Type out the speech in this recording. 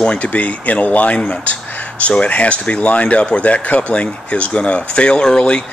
Going to be in alignment. So it has to be lined up or that coupling is going to fail early.